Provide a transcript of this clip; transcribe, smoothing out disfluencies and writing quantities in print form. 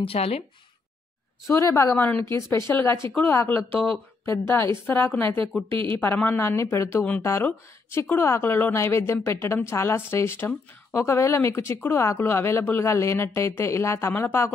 సూర్య భగవానునికి స్పెషల్గా చిక్కుడు ఆకులతో పెద్ద ఇస్తరాకునైతే కుట్టి ఈ పరమాన్నాన్ని పెడుతూ ఉంటారు. చిక్కుడు ఆకులలో నైవేద్యం పెట్టడం చాలా శ్రేష్టం. ఒకవేళ మీకు చిక్కుడు ఆకులు అవైలబుల్గా లేనట్టయితే ఇలా తమలపాకు.